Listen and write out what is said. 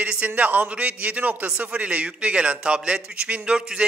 İçerisinde Android 7.0 ile yüklü gelen tablet 3450